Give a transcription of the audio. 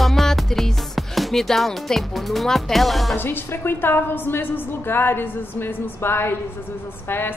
Matriz, me dá um tempo, não apela. A gente frequentava os mesmos lugares, os mesmos bailes, as mesmas festas.